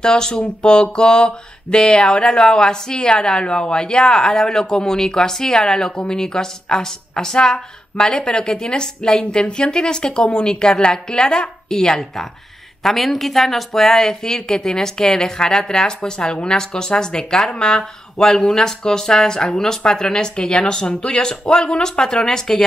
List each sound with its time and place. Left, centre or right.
0.0 s speech: centre
12.8 s speech: centre